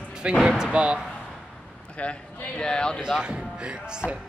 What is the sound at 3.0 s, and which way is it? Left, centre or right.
Speech, centre.